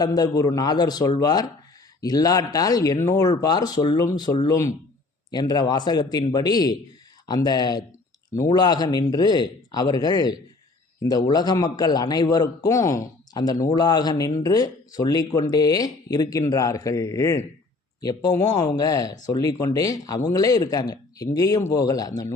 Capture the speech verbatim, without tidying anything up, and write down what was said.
அந்த குருநாதர் சொல்வார், இல்லாட்டால் என்னூல் பார் சொல்லும் சொல்லும் என்ற வாசகத்தின்படி அந்த நூலாக நின்று அவர்கள் இந்த உலக மக்கள் அனைவருக்கும் அந்த நூலாக நின்று சொல்லிக்கொண்டே இருக்கின்றார்கள். எப்பவும் அவங்க சொல்லிக்கொண்டே அவங்களே இருக்காங்க, எங்கேயும் போகலை. அந்த.